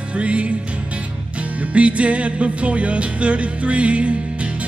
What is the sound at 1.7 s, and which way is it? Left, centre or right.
Music, right.